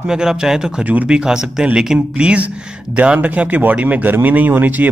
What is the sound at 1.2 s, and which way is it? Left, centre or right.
A man's voice, centre.